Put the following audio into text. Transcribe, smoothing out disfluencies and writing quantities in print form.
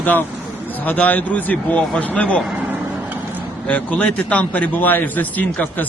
Згадаю, друзі, бо важливо, коли ти там перебуваєш в застінках.